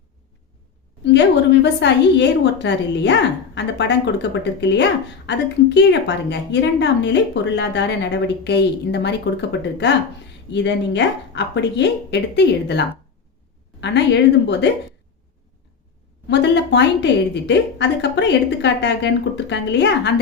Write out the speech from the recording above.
இங்க ஒரு விவசாயி ஏர் ஓட்டுறாரு இல்லையா, அந்த படம் கொடுக்கப்பட்டிருக்கு இல்லையா, அதுக்கு கீழே பாருங்க, இரண்டாம் நிலை பொருளாதார நடவடிக்கை இந்த மாதிரி கொடுக்கப்பட்டிருக்கா. இதை நீங்க அப்படியே எடுத்து எழுதலாம். ஆனா எழுதும்போது முதல்ல பாயிண்டை எழுதிட்டு அதுக்கப்புறம் எடுத்துக்காட்டாகன்னு கொடுத்துருக்காங்க இல்லையா, அந்த